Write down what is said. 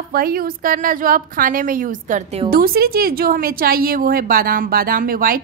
वही यूज़ करना जो आप खाने में यूज़ करते हो। दूसरी चीज़ जो हमें चाहिए वो है बादाम। बादाम में वाइट